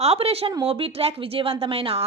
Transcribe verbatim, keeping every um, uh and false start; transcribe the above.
Operation Mobi track విజయవంతమైన.